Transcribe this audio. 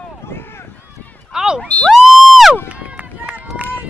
Oh, woo!